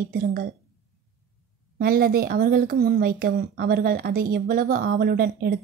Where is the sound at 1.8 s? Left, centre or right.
Right.